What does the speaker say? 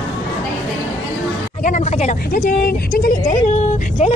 Ayan, ano ka Jello? Jejeng! Jeng, Jello! Jello! Jello!